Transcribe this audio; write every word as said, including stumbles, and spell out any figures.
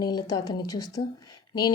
నీళ్ళతో అతన్ని చూస్తూ. నేను.